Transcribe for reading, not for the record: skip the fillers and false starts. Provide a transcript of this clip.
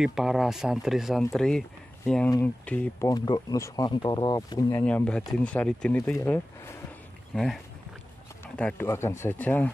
Para santri-santri yang di Pondok Nuswantoro punyanya Mbah Din Saridin itu ya. Nah, kita doakan saja.